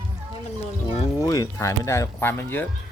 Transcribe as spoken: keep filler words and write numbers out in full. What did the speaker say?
ให้มันนัว อุ้ยถ่ายไม่ได้ควันมันเยอะ